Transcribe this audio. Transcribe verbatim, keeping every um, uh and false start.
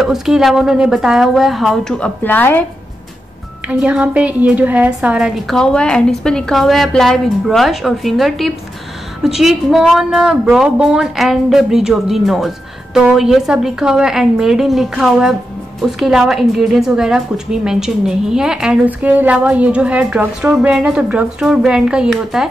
उसके अलावा उन्होंने बताया हुआ है how to apply, यहाँ पे ये जो है सारा लिखा हुआ है। एंड इस पे लिखा हुआ है apply with brush और finger tips, cheek bone, brow bone and bridge of the nose, तो ये सब लिखा हुआ है। And made in लिखा हुआ है। उसके अलावा इंग्रेडिएंट्स वगैरह कुछ भी मेंशन नहीं है। एंड उसके अलावा ये जो है drug store brand है, तो drug store brand का ये होता है।